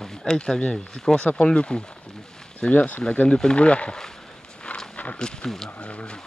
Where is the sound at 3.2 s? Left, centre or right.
Left.